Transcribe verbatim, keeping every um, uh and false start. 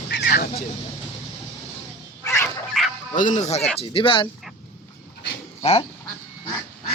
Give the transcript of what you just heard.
খাচ্ছে। ওই জন্য থাকাচ্ছি, দিবেন? হ্যাঁ।